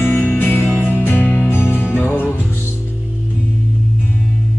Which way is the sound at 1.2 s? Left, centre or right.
Left.